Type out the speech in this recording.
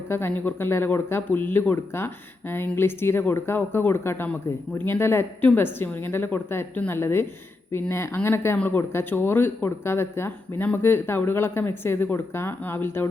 കഞ്ഞിക്കുറുക്കന്റെ ഇല കൊടുക്കുക, പുല്ല് കൊടുക്കുക, ഇംഗ്ലീഷ് ചീര കൊടുക്കുക, ഒക്കെ കൊടുക്കാം കേട്ടോ. നമുക്ക് മുരിങ്ങന്റെ ഇല ഏറ്റവും ബെസ്റ്റ്. മുരിങ്ങന്റെ ഇല കൊടുത്താൽ ഏറ്റവും നല്ലത്. പിന്നെ അങ്ങനെയൊക്കെ നമ്മൾ കൊടുക്കുക. ചോറ് കൊടുക്കാതെക്കുക. പിന്നെ നമുക്ക് തവിടുകളൊക്കെ മിക്സ് ചെയ്ത് കൊടുക്കുക. അവിൽ തവിട്.